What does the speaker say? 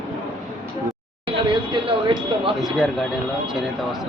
SBR గార్డెన్లో చేనేత వస్త్రాలు.